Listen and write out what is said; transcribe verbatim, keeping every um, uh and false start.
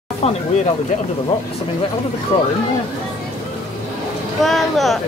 I find it weird how they get under the rocks. I mean, how do they crawl in there? Well, look.